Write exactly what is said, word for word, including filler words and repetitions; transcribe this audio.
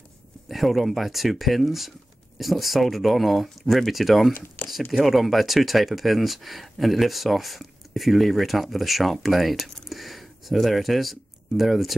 Held on by two pins. It's not soldered on or riveted on, it's simply held on by two taper pins, and it lifts off if you lever it up with a sharp blade. So there it is. There are the two.